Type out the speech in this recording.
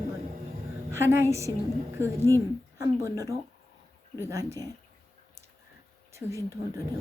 분, 하나이신 그 님 한 분으로 우리가 이제 정신통일도 되고.